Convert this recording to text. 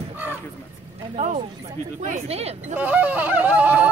Oh, wait. Him.